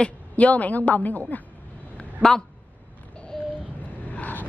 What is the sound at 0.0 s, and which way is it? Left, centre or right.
A woman's voice, left.